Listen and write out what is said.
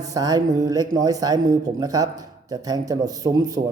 ซ้ายมือเล็กน้อยซ้ายมือผมนะครับ จะแทงจรดซุ้มสวน